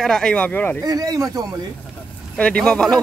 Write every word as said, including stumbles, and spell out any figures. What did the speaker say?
အဲ့ဒါအိမ်မှာပြောတာလေ။ အေးလေအိမ်မှာကြော်မလေ။ အဲ့ဒီမှာဘာလို့